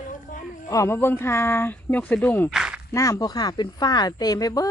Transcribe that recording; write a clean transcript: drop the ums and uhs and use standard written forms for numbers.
ออกมาเบิ่งท่ายกสะดุ้ง น้ำพอค่ะ เป็นฝ้าเต็มไปเบิ